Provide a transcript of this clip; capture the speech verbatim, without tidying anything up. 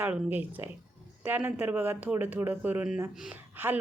चाळून घ्यायचं आहे. त्यानंतर बघा थोडं थोडं करून हल.